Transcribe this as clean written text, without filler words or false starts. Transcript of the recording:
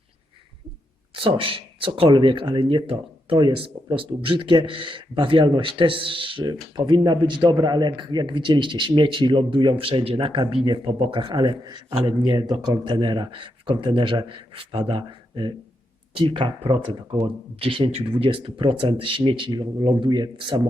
Coś, cokolwiek, ale nie to. To jest po prostu brzydkie. Bawialność też powinna być dobra, ale jak widzieliście, śmieci lądują wszędzie, na kabinie, po bokach, ale nie do kontenera. W kontenerze wpada kilka procent, około 10-20% śmieci ląduje w samochodzie.